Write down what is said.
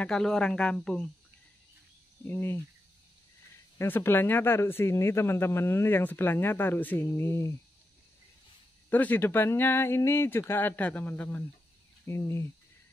Kalau orang kampung. Ini. Yang sebelahnya taruh sini teman-teman, yang sebelahnya taruh sini. Terus di depannya ini juga ada teman-teman. Ini.